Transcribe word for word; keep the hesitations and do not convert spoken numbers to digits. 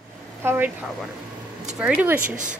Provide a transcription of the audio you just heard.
Powerade Power Water. It's very delicious.